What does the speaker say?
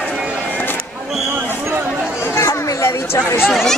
Carmen le ha dicho a Jesús.